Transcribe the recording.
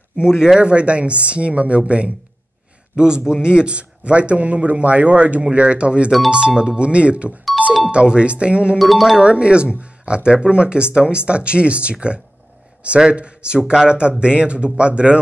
Mulher vai dar em cima, meu bem, dos bonitos. Vai ter um número maior de mulher talvez dando em cima do bonito? Sim, talvez tenha um número maior mesmo, até por uma questão estatística, certo? Se o cara tá dentro do padrão.